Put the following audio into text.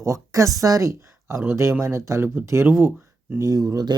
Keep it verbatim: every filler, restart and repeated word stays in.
ఒక్కసారి ఆ హృదయమైన తలుపు తెరువు. నీ హృదయ.